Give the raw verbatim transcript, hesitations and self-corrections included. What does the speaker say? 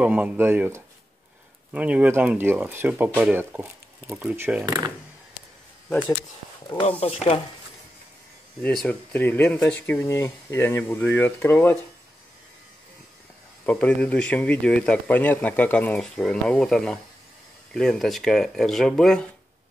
Отдает. Но не в этом дело. Все по порядку. Выключаем. Значит, лампочка. Здесь вот три ленточки в ней. Я не буду ее открывать. По предыдущим видео и так понятно, как она устроена. Вот она, ленточка эр жэ бэ.